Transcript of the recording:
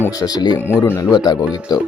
ಮುಗಿಸೋಷ್ಟರಲ್ಲಿ 3:40 ಆಗೋಗಿತ್ತು.